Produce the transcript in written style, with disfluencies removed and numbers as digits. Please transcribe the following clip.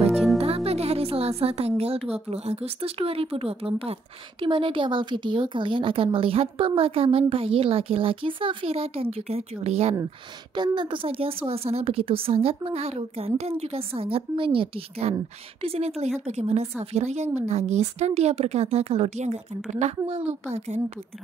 Cinta pada hari Selasa tanggal 20 Agustus 2024, di mana di awal video kalian akan melihat pemakaman bayi laki-laki Safira dan juga Julian. Dan tentu saja suasana begitu sangat mengharukan dan juga sangat menyedihkan. Di sini terlihat bagaimana Safira yang menangis dan dia berkata kalau dia nggak akan pernah melupakan putra.